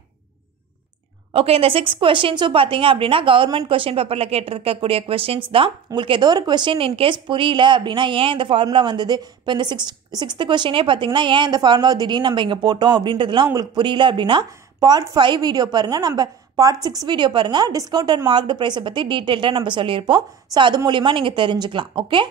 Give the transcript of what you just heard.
Okay, இந்த 6 கொஷின்ஸும் பார்த்தீங்க அப்படின்னா கவர்மெண்ட் கொஷின் பேப்பரில் கேட்டிருக்கக்கூடிய கொஷின்ஸ் தான். உங்களுக்கு ஏதோ ஒரு question in case புரியல அப்படின்னா ஏன் இந்த ஃபார்முலா வந்தது, இப்போ இந்த சிக்ஸ்த்து கொஷினே பார்த்தீங்கன்னா ஏன் இந்த ஃபார்முலா திடீர்னு நம்ம இங்கே போட்டோம் அப்படின்றதுலாம் உங்களுக்கு புரியல அப்படின்னா பார்ட் 5 வீடியோ பாருங்கள், நம்ம பார்ட் 6 வீடியோ பாருங்கள். Discount and marked ப்ரைஸை பற்றி டீட்டெயில்டாக நம்ம சொல்லியிருப்போம். ஸோ அது மூலிமா நீங்கள் தெரிஞ்சுக்கலாம். ஓகே.